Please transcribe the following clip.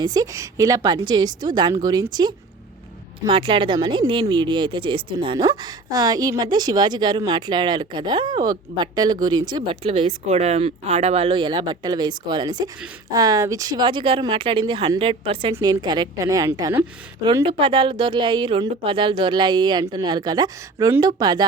అనేసి ఇలా పనిచేస్తూ దాని గురించి మాట్లాడదామని నేను వీడియో అయితే చేస్తున్నాను. ఈ మధ్య శివాజీ గారు మాట్లాడారు కదా బట్టల గురించి, బట్టలు వేసుకోవడం, ఆడవాళ్ళు ఎలా బట్టలు వేసుకోవాలనేసి. శివాజీ గారు మాట్లాడింది 100% నేను కరెక్ట్ అనే అంటాను. రెండు పదాలు దొర్లాయి, రెండు పదాలు దొర్లాయి అంటున్నారు కదా, రెండు పదాలు.